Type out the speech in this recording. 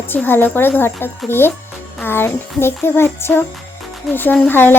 ভালো করে ঘরটা ঘুরিয়ে। আর দেখতে পাচ্ছ ভীষণ ভালো।